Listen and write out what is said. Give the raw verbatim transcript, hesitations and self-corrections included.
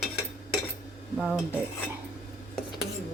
బాగుంటాయి.